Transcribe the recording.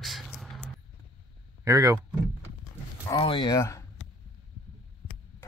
Here we go. Oh yeah.